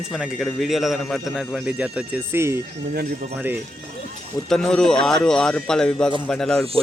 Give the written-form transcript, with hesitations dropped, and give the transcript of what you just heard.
మనకి ఇక్కడ వీడియోలో కనబడుతున్నటువంటి జత వచ్చేసి మరి ఉత్తనూరు 6 6 రూపాయల విభాగం బండల.